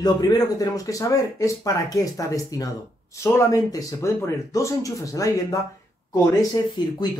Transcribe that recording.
Lo primero que tenemos que saber es para qué está destinado. Solamente se pueden poner dos enchufes en la vivienda con ese circuito.